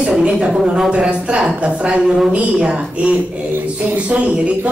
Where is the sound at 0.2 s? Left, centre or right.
Centre.